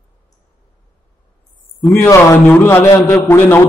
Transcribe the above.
तुम्ही निवडून आल्यानंतर पुढे 9